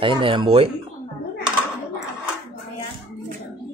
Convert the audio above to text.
Đấy, đây là muối.